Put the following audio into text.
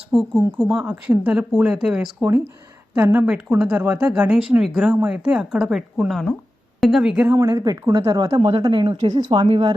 పసుపు, కుంకుమ, అక్షింతలు, పూలు అయితే వేసుకొని దండం పెట్టుకున్న తర్వాత గణేషుని విగ్రహం అయితే అక్కడ పెట్టుకున్నాను. ఇంకా విగ్రహం అనేది పెట్టుకున్న తర్వాత మొదట నేను వచ్చేసి స్వామివారి.